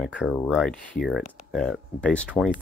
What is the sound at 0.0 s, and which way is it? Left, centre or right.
Speech, centre.